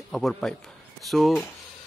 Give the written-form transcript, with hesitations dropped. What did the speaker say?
Upper pipe. So.